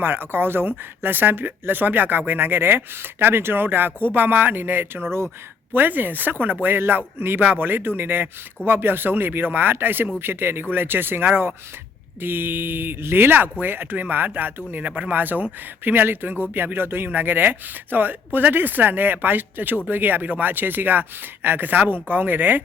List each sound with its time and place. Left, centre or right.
0.0 s speech: right